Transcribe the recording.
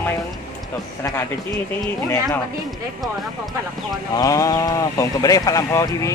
ไมมันสถานการณ์เป๋นจี้จี้ โอ้ แน่เนาะ วันนี้บ่ได้ผ่อนะ ผ่อกับละครเนาะ อ๋อ ผมก็บ่ได้พะลำผ่อทีวี